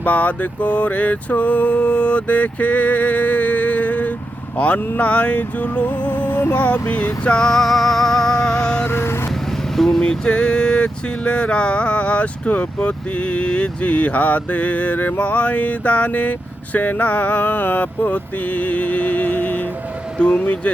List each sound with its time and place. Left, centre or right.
0.0 s a sound: left
7.3 s music: centre
7.5 s music: centre
8.8 s vehicle: left
9.7 s speech: centre
10.0 s a sound: centre